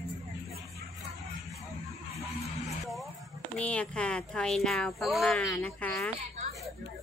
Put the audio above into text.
เนี่ยค่ะไทยลาวพม่านะคะ